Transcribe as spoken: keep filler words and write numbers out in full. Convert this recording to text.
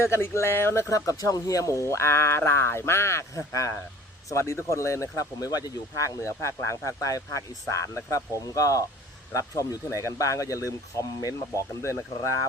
จอกันอีกแล้วนะครับกับช่องเฮียหมูอร่อยมาก สวัสดีทุกคนเลยนะครับ ผมไม่ว่าจะอยู่ภาคเหนือภาคกลางภาคใต้ภาคอีสานนะครับ ผมก็รับชมอยู่ที่ไหนกันบ้างก็อย่าลืมคอมเมนต์มาบอกกันด้วยนะครับ